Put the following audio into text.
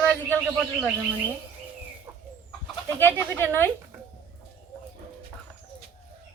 আজকালকে পটল ভাজা মানে তো কেটে পিটে নই।